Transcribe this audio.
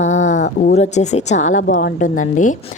ఊరు వచ్చేసి చాలా బాగుంటుందండి.